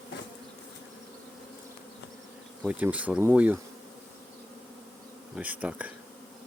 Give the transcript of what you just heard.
Потім сформую. Ось так.